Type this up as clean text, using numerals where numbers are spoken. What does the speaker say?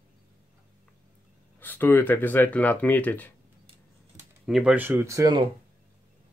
Стоит обязательно отметить небольшую цену.